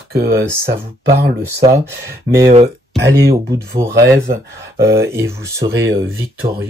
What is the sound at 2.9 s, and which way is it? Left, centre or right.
Speech, right.